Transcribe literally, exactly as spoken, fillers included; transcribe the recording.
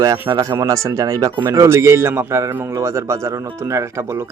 আপনারা কেমন আছেন জানাইবা কমেন্ট। লইয়া আইলাম আপনারা মঙ্গলবাজার বাজারও নতুন আর একটা বলক।